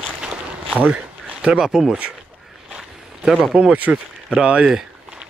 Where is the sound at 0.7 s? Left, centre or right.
Right.